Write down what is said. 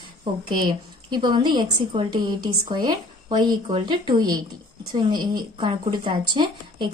Okay, இப்போ வந்து x equal to at square, y equal to 2at. So இந்த கொடுத்தாச்சு.